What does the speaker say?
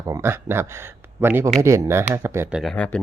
ผมอ่ะนะครับ วันนี้ผมให้เด่นนะ5กับ8 8กับ5เป็น